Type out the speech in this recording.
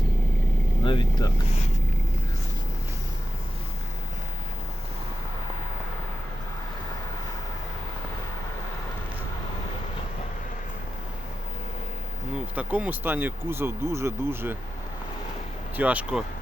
Навіть так. Ну, в такому стані кузов дуже-дуже тяжко.